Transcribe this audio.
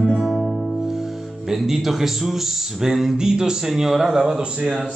Bendito Jesús, bendito Señor, alabado seas.